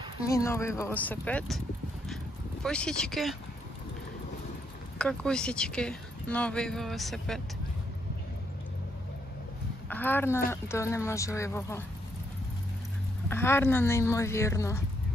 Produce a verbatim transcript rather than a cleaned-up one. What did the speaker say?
Мій новий велосипед. Пусічки, какусічки, новий велосипед. Гарно до неможливого. Гарно, неймовірно.